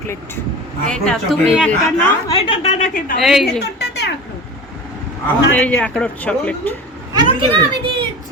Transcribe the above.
এটা তুমি একটা নাও, এটা দাদাকে দাও। এই যে। ভেতরটাতে আখরোট। এই যে আখরোট চকলেট। আমাকে না, আমি দিয়ে দিচ্ছি।